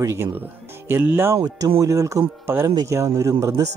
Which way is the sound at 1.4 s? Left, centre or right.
Right.